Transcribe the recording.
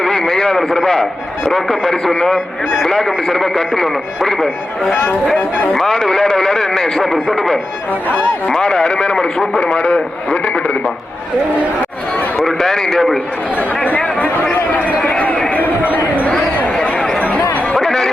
மெய்யநாதன் சிறப்பா ரொக்க பரிசு ஒண்ணு, விழா கமிட்டி சிறப்பா கட்டில் ஒண்ணு. புரியுது? மாடு விளையாட விளையாட என்ன எக்ஸ்ட்ரா பரிசு தொட்டு பாரு. மாடு அருமையான மாடு, சூப்பர் மாடு, வெற்றி பெற்றதுப்பா. ஒரு டைனிங் டேபிள்.